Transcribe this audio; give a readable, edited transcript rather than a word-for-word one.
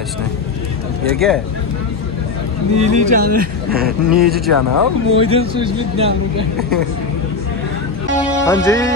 ये क्या है? नीली चादर। नीली चादर। मोदीन सूचमित। हाँ जी।